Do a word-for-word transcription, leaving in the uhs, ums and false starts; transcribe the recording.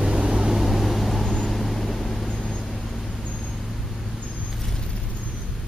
(no speech)